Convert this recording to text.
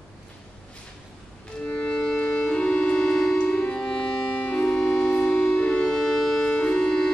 (no speech)